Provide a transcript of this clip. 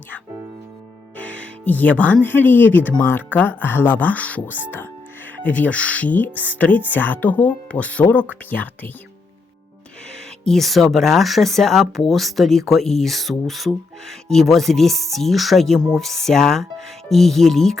Євангеліє від Марка, глава 6, вірші з 30 по 45. И собрашася апостоли ко Иисусу, и возвестиша ему вся, и елика.